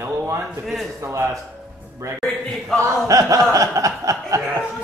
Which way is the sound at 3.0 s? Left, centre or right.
Right.